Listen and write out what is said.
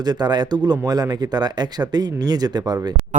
যে তারা এতগুলো ময়লা নাকি তারা একসাথেই নিয়ে যেতে পারবে।